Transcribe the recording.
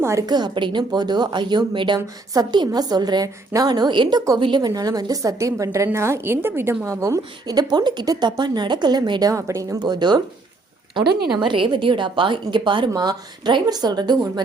இருக்கு அப்படின்னு போதும். ஐயோ மேடம், சத்தியமாக சொல்கிறேன், நானும் எந்த கோவிலில் வேணாலும் வந்து சத்தியம் பண்ணுறேன்னா எந்த விதமாகவும் இந்த பொண்ணுக்கிட்ட தப்பாக நடக்கலை மேடம் அப்படின்னு போதும். உடனே நம்ம ரேவதியோட அப்பா, இங்கே பாருமா, டிரைவர் சொல்கிறது உண்மை.